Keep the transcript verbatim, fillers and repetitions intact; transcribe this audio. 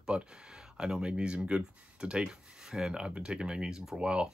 But I know magnesium good to take, and I've been taking magnesium for a while.